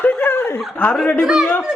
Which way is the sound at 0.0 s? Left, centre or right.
Left.